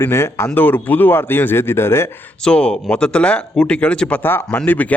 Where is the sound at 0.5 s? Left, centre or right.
Left.